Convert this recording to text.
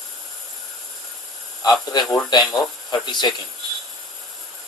After a hold time of 30 seconds.